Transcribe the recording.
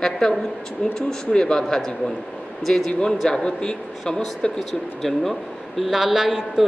একটা উঁচু সুরে বাঁধা জীবন, যে জীবন জাগতিক সমস্ত কিছুর জন্য লালায়িত।